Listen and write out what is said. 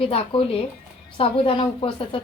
दाखवली आहे. साबुदाणा उपवासाचा.